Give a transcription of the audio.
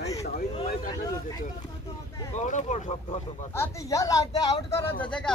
Ati ya lagte out kora jega.